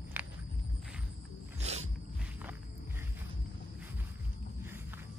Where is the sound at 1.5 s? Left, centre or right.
Right.